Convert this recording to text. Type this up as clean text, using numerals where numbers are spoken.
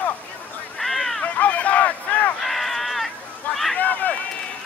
Outside, Tim. Watch 11.